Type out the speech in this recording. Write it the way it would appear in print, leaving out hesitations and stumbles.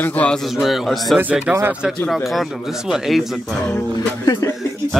Santa Claus is real. Listen, don't have sex without condoms. This is what AIDS looks like.